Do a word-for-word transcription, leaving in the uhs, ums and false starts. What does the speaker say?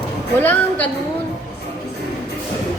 Wala nang ganun.